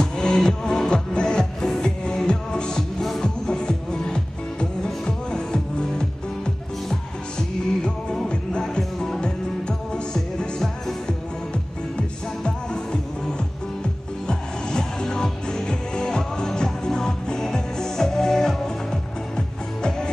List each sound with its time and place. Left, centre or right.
0.0 s music: centre
3.0 s music: centre
3.4 s music: centre
10.6 s music: centre
12.4 s music: centre
14.2 s music: centre